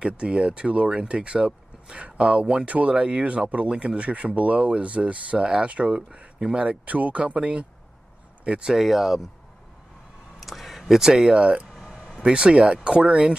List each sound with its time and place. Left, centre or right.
0.0 s speech: centre
5.9 s speech: centre
8.5 s speech: centre
8.7 s speech: centre
10.4 s a sound: centre
12.2 s speech: centre